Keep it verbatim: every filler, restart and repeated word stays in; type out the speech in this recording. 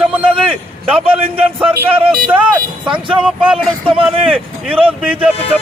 ఉన్నది. Double engine సర్కార్ వస్తే సంక్షేమ పాలన ఇస్తామని ఈ రోజు బీజేపీ.